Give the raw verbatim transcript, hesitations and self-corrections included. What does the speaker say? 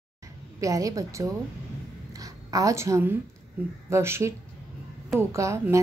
प्यारे बच्चों, आज हम वर्कशीट टू का।